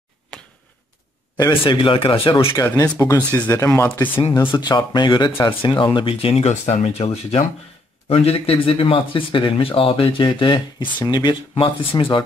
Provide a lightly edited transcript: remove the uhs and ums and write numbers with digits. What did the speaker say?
Evet sevgili arkadaşlar, hoş geldiniz. Bugün sizlere matrisin nasıl çarpmaya göre tersinin alınabileceğini göstermeye çalışacağım. Öncelikle bize bir matris verilmiş. ABCD isimli bir matrisimiz var.